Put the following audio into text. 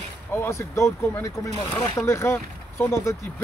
Oh, als ik doodkom en ik kom in mijn graf te liggen, zonder dat die.